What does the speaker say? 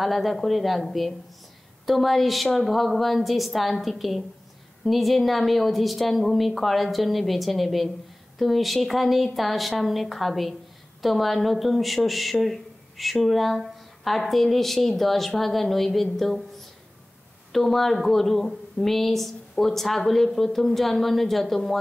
আলাদা করে রাখবে। তোমার ঈশ্বর ভগবান যে স্থানটিকে নিজের নামে অধিষ্ঠান ভূমি করার জন্য বেছে নেবেন, তুমি সেখানেই তার সামনে খাবে। তোমার নতুন শস্য, সুরা আর তেলের সেই 10 ভাগা নৈবেদ্য, তোমার গরু, মেষ ও ছাগলের প্রথম জন্মানো যত।